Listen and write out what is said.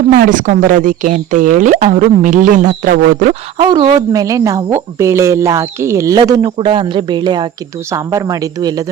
ಮಾಡಿಸ್ಕೊಂಬರೋದಕ್ಕೆ ಅಂತ ಹೇಳಿ ಅವರು ಮಿಲ್ಲಿನ ಹತ್ರ ಹೋದ್ರು. ಅವ್ರು ಹೋದ್ಮೇಲೆ ನಾವು ಬೇಳೆ ಎಲ್ಲ ಹಾಕಿ ಎಲ್ಲದನ್ನು ಕೂಡ, ಅಂದರೆ ಬೇಳೆ ಹಾಕಿದ್ದು, ಸಾಂಬಾರು ಮಾಡಿದ್ದು ಎಲ್ಲದನ್ನು.